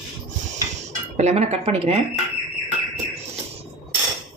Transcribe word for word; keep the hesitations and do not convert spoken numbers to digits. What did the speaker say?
இப்போ லெமனை கட் பண்ணிக்கிறேன்.